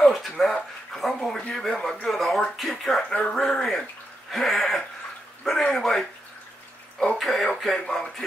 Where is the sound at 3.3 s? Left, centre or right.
Centre.